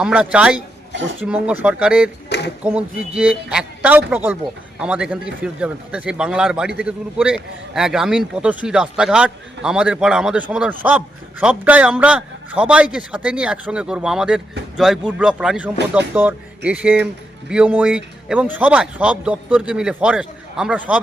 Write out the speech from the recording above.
আমরা চাই পশ্চিমবঙ্গ সরকারের মুখ্যমন্ত্রীর যে একটাও প্রকল্প আমাদের এখান থেকে ফেরত যাবেন, তাতে সেই বাংলার বাড়ি থেকে শুরু করে গ্রামীণ পথশ্রী, রাস্তাঘাট, আমাদের পাড়া আমাদের সমাধান, সবটাই আমরা সবাইকে সাথে নিয়ে একসঙ্গে করব। আমাদের জয়পুর ব্লক প্রাণী সম্পদ দপ্তর, SM, বিওমইট এবং সবাই, সব দপ্তরকে মিলে ফরেস্ট, আমরা সব।